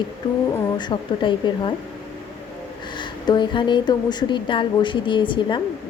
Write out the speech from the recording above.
একটু শক্ত টাইপের হয়। তো এখানে তো মুসুরির ডাল বসিয়ে দিয়েছিলাম।